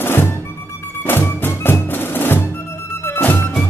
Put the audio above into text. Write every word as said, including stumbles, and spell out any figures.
(no speech)